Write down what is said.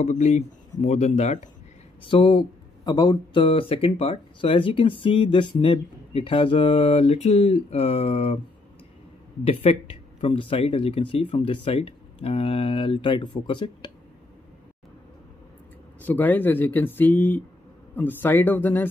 Probably more than that. So about the second part, so as you can see, this nib, it has a little defect from the side, as you can see from this side. I'll try to focus it. So guys, as you can see on the side of the